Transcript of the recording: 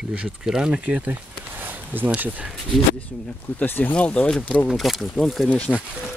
Лежит керамики этой. Значит, и здесь у меня какой-то сигнал. Давайте попробуем копнуть. Он, конечно,